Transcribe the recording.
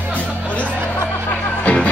What is this?